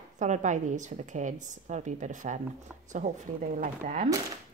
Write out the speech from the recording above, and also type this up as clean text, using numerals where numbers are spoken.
Thought I'd buy these for the kids. Thought it'd be a bit of fun. So hopefully they like them.